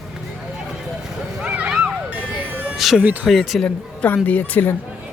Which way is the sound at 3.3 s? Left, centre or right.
Centre.